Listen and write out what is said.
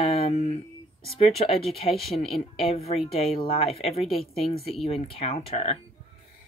Spiritual education in everyday life, everyday things that you encounter.